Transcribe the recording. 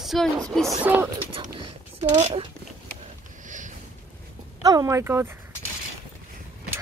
It's going to be so. Oh my god.